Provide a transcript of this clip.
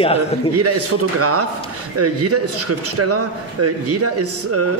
Jeder ist Fotograf, jeder ist Schriftsteller, jeder ist